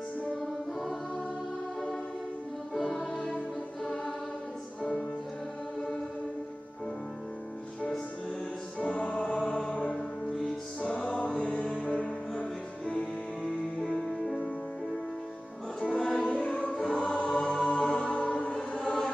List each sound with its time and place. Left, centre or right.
2.7 s music: centre
3.8 s choir: centre
8.7 s music: left
9.2 s chant: centre
9.9 s music: centre
14.2 s music: centre
15.8 s music: centre
16.3 s choir: left
16.7 s choir: centre
17.1 s choir: centre
17.5 s music: centre